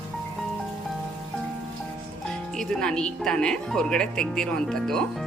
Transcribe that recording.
ಇದು ನಾನು ಈಗ ತಾನೇ ಹೊರಗಡೆ ತೆಗೆದಿರುವಂಥದ್ದು.